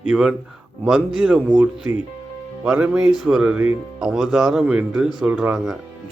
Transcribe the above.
இவன் மந்திரமூர்த்தி பரமேஸ்வரரின் அவதாரம் என்று சொல்கிறாங்க.